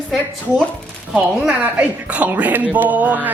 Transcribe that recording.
เซ็ตชุดของนานาเอ้ยของเรนโบว์